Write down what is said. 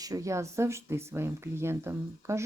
Що я завжди своїм клієнтам кажу.